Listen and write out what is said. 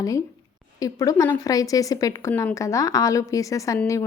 ఇప్పుడు మనం ఫ్రై చేసి పెట్టుకున్నాం కదా ఆలు పీసెస్ అన్నీ.